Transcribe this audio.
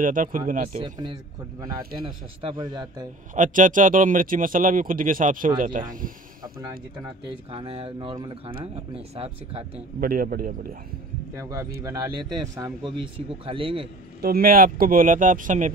जाता है, खुद बनाते हो? इससे अपने खुद बनाते हैं ना, सस्ता पड़ जाता है। अच्छा, थोड़ा मिर्ची मसाला भी खुद के हिसाब से हो जाता है। हाँ जी, अपना जितना तेज खाना है, नॉर्मल खाना है, अपने हिसाब से खाते हैं। बढ़िया बढ़िया बढ़िया। क्योंकि अभी बना लेते हैं, शाम को भी इसी को खा लेंगे। तो मैं आपको बोला था आप समय।